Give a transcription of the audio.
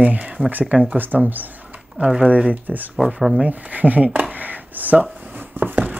Mexican Customs already did this work for me. So.